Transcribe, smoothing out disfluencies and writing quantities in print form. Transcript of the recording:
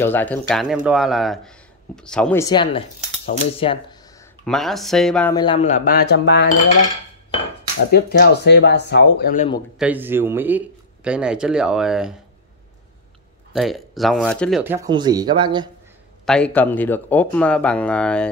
Chiều dài thân cán em đo là 60 cm này, 60 cm. Mã C35 là 330 nha các bác. Tiếp theo C36 em lên một cây rìu Mỹ. Cây này chất liệu đây, dòng là chất liệu thép không rỉ các bác nhé. Tay cầm thì được ốp bằng.